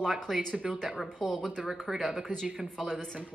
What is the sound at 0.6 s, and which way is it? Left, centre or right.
Speech, centre.